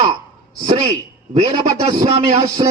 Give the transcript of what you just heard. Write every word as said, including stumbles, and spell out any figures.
శ్రీ వీరభద్రస్వామి ఆశీస్సులతో.